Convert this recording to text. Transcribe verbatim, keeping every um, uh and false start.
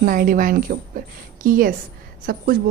है डिवाइन के ऊपर कि यस, सब कुछ।